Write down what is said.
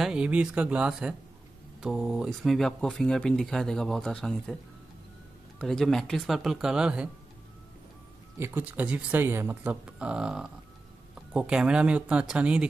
ये भी इसका ग्लास है, तो इसमें भी आपको फिंगरप्रिंट दिखाई देगा बहुत आसानी से। पर ये जो matrix purple colour है ये कुछ अजीब सा ही है, मतलब को कैमरा में उतना अच्छा नहीं।